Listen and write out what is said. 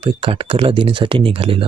काटकरला देण्यासाठी निघालेला.